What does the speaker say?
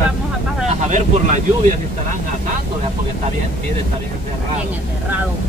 Vamos a pasar. A ver por la lluvia si estarán asando, ¿verdad? Porque está bien, mire, está bien encerrado. Bien encerrado.